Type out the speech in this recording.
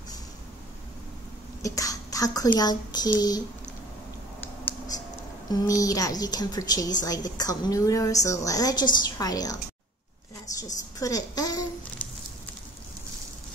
The takoyaki meat that you can purchase, like the cup noodles. So let's just try it out. Let's just put it in.